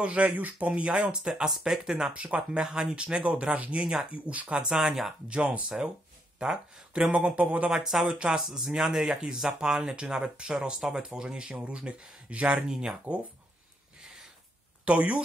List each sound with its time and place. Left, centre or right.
0.0 s speech: right
0.7 s speech: right
1.3 s speech: centre
2.1 s speech: right
2.6 s speech: centre
4.1 s speech: right
6.4 s speech: centre; by 7.7 s right
7.8 s speech: centre
11.4 s speech: right
12.6 s speech: centre
14.9 s speech: right